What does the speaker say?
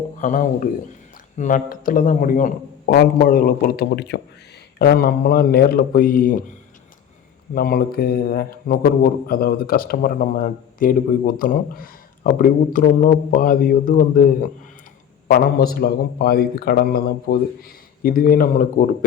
ஆனால் ஒரு நட்டத்தில் தான் முடியும் பால் மாடுகளை பொறுத்த வரைக்கும். ஏன்னா நம்மளாம் நேரில் போய் நம்மளுக்கு நுகர்வோர், அதாவது கஸ்டமரை நம்ம தேடி போய் ஊற்றணும். அப்படி ஊற்றுனோம்னா பாதி இது வந்து பணம் வசூலாகும், பாதி இது கடனில் தான் போகுது. இதுவே நம்மளுக்கு ஒரு.